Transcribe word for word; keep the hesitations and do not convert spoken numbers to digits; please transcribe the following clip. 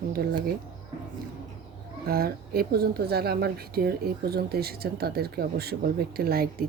সুন্দর লাগে। আর এ পর্যন্ত যারা আমার ভিডিওর এই পর্যন্ত এসেছেন তাদেরকে অবশ্যই বলবো একটি লাইক দিতে।